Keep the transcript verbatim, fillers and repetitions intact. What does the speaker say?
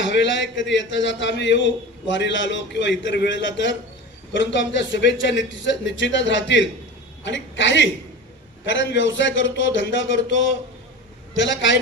हवेला आहे, कधी येता जाता आम्ही येऊ, वारीला आलो किंवा इतर वेळेला तर, परंतु आमच्या शुभेच्छा निश्चित निश्चितच राहतील. आणि काही कारण व्यवसाय करतो, धंदा करतो, त्याला काही.